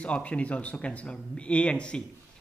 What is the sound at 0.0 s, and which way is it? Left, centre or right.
A man's voice, left.